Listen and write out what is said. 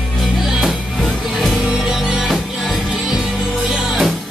Yang pergi dengan nyanyi.